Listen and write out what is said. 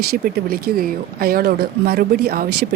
ദേഷ്യപ്പെട്ട് വിളിക്കുകയോ അയാളോട് മറുപടി ആവശ്യപ്പെടുകയോ.